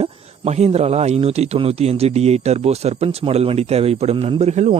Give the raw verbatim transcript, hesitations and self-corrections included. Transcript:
மஹேந்திரால ஐநூற்றி தொண்ணூற்றி அஞ்சு DI turbo sarpanch model வண்டி தேவைப்படும் நண்பர்கள்.